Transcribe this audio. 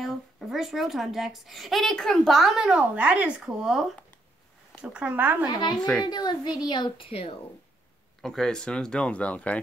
Reverse Rotom Dex, and a Crabominable. That is cool. So Crabominable. And I'm going to do a video too. Okay, as soon as Dylan's done, okay?